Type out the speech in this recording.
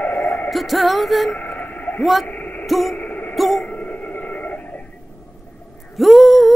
to tell them what to do. You.